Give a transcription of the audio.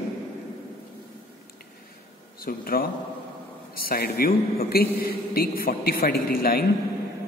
So draw side view. Okay, take 45-degree line.